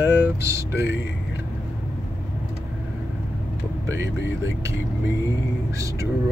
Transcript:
Have stayed, but baby, they keep me strong.